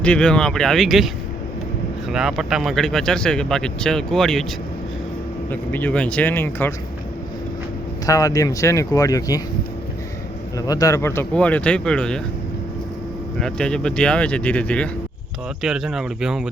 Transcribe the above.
બધી ભેહું આપણે આવી ગઈ. હવે આ પટ્ટામાં ઘડીક વાર ચરશે કે બાકી છે કુવાડિયું જ, બાકી બીજું કંઈ છે નહીં. ખડ થવા દે એમ છે નહીં કુવાડીઓ કી, એટલે વધારે પડતો કુવાડીઓ થઈ પડ્યો છે. અને અત્યારે જે બધી આવે છે ધીરે ધીરે. તો અત્યારે છે ને આપણી ભેહું.